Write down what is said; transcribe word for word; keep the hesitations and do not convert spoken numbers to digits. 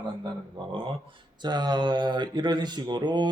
한다는 거. 자, 이런 식으로.